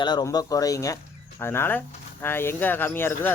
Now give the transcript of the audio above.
விலை ரொம்ப குறையுங்க. அதனால் எங்கே கம்மியாக இருக்குதோ.